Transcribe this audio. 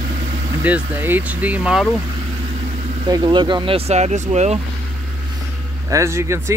It is the HD model. Take a look on this side as well. As you can see,